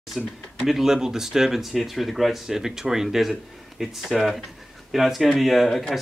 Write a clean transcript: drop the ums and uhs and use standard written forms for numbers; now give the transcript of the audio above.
Some mid-level disturbance here through the Great Victorian Desert. It's you know, it's going to be a case.